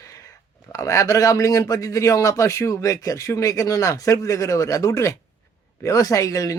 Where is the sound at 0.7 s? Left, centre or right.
Left.